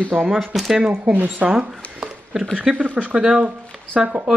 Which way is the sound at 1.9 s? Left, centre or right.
Centre.